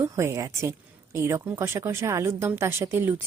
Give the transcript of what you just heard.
হয়ে গেছে। এইরকম কষা কষা আলুর দম, তার সাথে লুচি।